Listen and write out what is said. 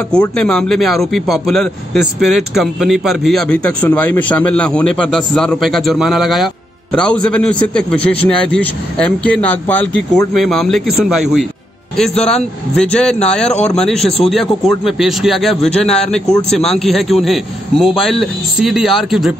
Court ने मामले में आरोपी popular spirit company पर भी अभी तक सुनवाई में शामिल न होने पर 10,000 रुपए का जुर्माना लगाया। राउज एवेन्यू स्थित एक विशेष न्यायाधीश MK Nagpal की कोर्ट में मामले की सुनवाई हुई। इस दौरान विजय नायर और मनीष सिसोदिया को कोर्ट में पेश किया गया। विजय नायर ने कोर्ट से मांग की है कि उन्हें मोबाइल CDR की